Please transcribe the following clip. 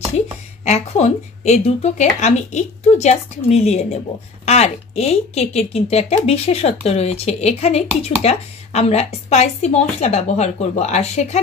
এখন এই দুটোকে আমি একটু জাস্ট মিলিয়ে নেব। আর এই কেকের কিন্তু একটা বিশেষত্ব রয়েছে, এখানে কিছুটা আমরা স্পাইসি মশলা ব্যবহার করব, আর সেখানে।